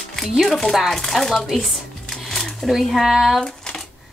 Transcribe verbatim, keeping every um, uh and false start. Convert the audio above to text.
Beautiful bags. I love these. What do we have?